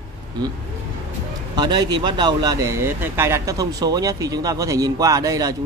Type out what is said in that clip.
Ừ. Ở đây thì bắt đầu là để cài đặt các thông số nhé, thì chúng ta có thể nhìn qua ở đây là chúng.